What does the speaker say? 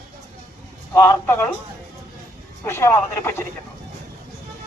വാർത്തകൾ വിഷയം അവതരിപ്പിച്ചിരിക്കുന്നത്.